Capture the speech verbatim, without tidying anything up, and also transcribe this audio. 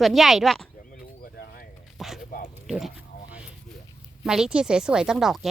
สวนใหญ่ด้วย เดี๋ยวไม่รู้ก็จะให้หรือเปล่า ดูเนี่ย เอาให้เชื่อ มะลิที่สวยๆต้องดอก